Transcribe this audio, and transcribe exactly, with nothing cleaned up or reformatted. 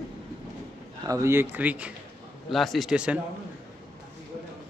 अब ये क्रिक last station.